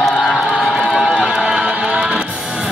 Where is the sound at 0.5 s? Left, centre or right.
Centre.